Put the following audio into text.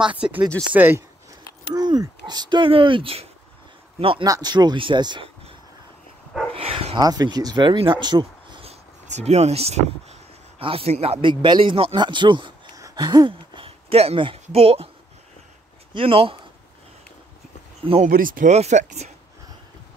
Automatically just say, Stone Age. Not natural, he says. I think it's very natural, to be honest. I think that big belly's not natural. Get me? But, you know, nobody's perfect.